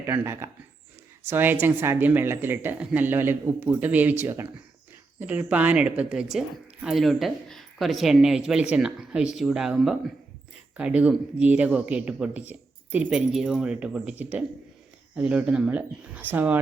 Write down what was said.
ഉണ്ടാക്കാം. Soya chunks ആദ്യം വെള്ളത്തിലിട്ട് നല്ലപോലെ ഉപ്പിട്ട് വേവിച്ച് വെക്കണം. എന്നിട്ടൊരു പാൻ അടുപ്പത്ത് വെച്ച് അതിലോട്ട് കുറച്ച് എണ്ണ ഒഴിച്ച്, വെളിച്ചെണ്ണ ഒഴിച്ച് ചൂടാകുമ്പോൾ കടുകും ജീരകമൊക്കെ ഇട്ട് പൊട്ടിച്ച്, ഇത്തിരി പെരുംജീരകവും കൂടി ഇട്ട് പൊട്ടിച്ചിട്ട് അതിലോട്ട് നമ്മൾ സവാള.